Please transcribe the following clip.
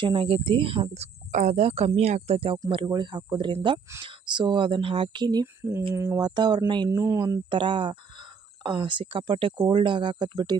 ಆಗೈತಿ, ಅದು ಕಮ್ಮಿ ಆಗ್ತೈತಿ ಅವಕ್ಕೆ ಮರಿಗಳಿಗೆ ಹಾಕೋದ್ರಿಂದ. ಸೊ ಅದನ್ನು ಹಾಕೀನಿ. ವಾತಾವರಣ ಇನ್ನೂ ಒಂಥರ ಸಿಕ್ಕಾಪಟ್ಟೆ ಕೋಲ್ಡ್ ಆಗಾಕತ್ಬಿಟ್ಟೈತಿ.